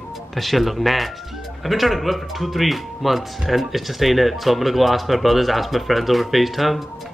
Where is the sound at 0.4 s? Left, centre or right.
Centre.